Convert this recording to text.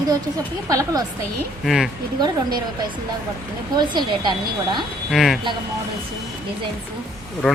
ఇది వచ్చేసరికి పలకలు వస్తాయి. ఇది కూడా 2.20 పైసల దాకా పడుతుంది. హోల్సేల్ రేట్ అన్ని కూడా. ఇలాగ మోడల్స్, డిజైన్స్.